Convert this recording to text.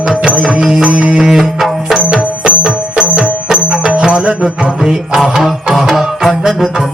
ತಾಯಿ. ಹಾಲನ್ನು ತಂದೆ ಆಹಾ ಆಹಾ, ಹಣ್ಣನ್ನು ತಂದೆ.